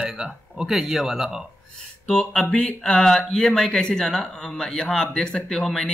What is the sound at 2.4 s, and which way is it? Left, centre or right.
Speech, left.